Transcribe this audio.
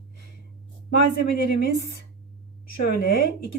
Malzemelerimiz şöyle: 2